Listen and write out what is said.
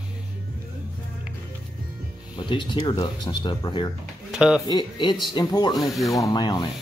But these tear ducts and stuff right here. Tough. It's important if you're going to mount it.